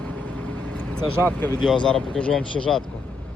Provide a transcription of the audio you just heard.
Це жатка від його, зараз покажу вам ще жатку.